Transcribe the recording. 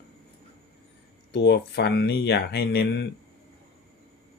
ตัวฟันนี่อยากให้เน้น